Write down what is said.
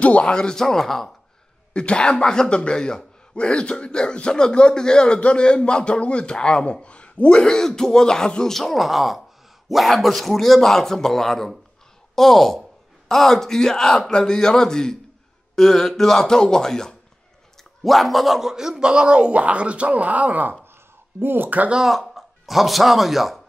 Intuu wax akhrisan lahaa imtixaan baa ka dambeeya. Wixii sanad loo dhigaya la doonaya in maanta lagu imtixaamo. Wixii intuu wada xasuusan lahaa waxa mashquuliyey bahalkan ballaadhan oo aad iyo aad dhallinyaradii dhibaato ugu haya. Wax badan, in badanoo uu wax akhrisan lahaana wuu kaga habsaamaya.